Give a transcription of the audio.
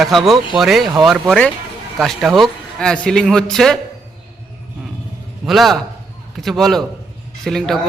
দেখাবো পরে, হওয়ার পরে কাজটা হোক। হ্যাঁ, সিলিং হচ্ছে। ভোলা কিছু বলো, সিলিংটা।